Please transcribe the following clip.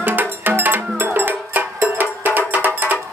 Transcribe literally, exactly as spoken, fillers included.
(no speech)